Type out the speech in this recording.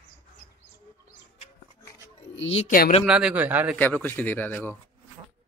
ये कैमरे में ना देखो यार, कैमरे कुछ नहीं दिख रहा है देखो।